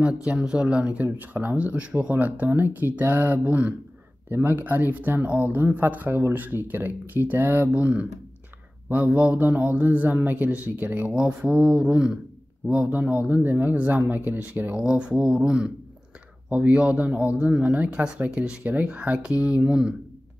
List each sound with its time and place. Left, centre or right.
0.0 s speech: centre
11.1 s speech: centre